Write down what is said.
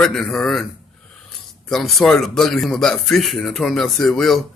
Threatening her, and I'm sorry to bugging him about fishing. I told him, I said, well,